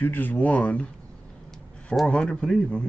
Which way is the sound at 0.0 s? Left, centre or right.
Left.